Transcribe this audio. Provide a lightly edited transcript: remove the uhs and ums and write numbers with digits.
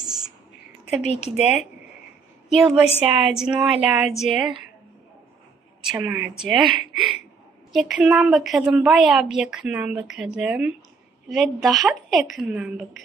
Tabii ki de yılbaşı ağacı, Noel ağacı, çam ağacı. Yakından bakalım, bayağı bir yakından bakalım. Ve daha da yakından bakalım.